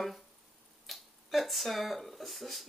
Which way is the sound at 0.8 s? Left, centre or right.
Centre.